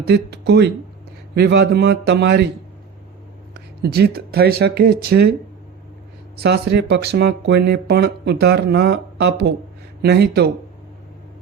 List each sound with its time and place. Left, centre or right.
0.0 s speech: right
3.5 s speech: right
6.3 s speech: right